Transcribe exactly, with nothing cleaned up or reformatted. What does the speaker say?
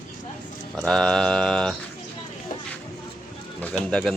Para maganda-ganda.